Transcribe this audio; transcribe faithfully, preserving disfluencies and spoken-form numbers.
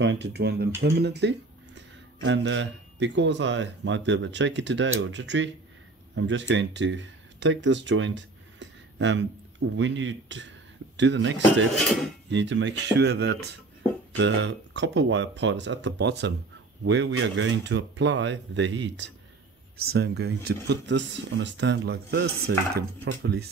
Trying to join them permanently. And uh, because I might be a bit shaky today or jittery, I'm just going to take this joint. Um, when you do the next step, you need to make sure that the copper wire part is at the bottom where we are going to apply the heat. So I'm going to put this on a stand like this so you can properly